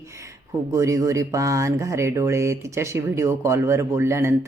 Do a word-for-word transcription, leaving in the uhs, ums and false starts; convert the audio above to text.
खूप गोरी गोरी पान, घारे डोळे. तिच्याशी व्हिडिओ कॉलवर बोलल्यानंतर.